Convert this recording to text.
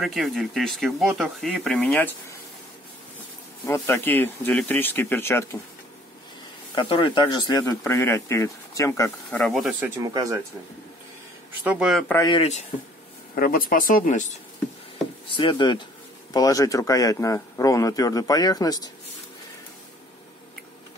В диэлектрических ботах и применять вот такие диэлектрические перчатки, которые также следует проверять перед тем, как работать с этим указателем. Чтобы проверить работоспособность, следует положить рукоять на ровную твердую поверхность.